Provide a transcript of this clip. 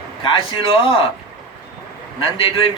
కాశీలో నంది ఎటువైపు?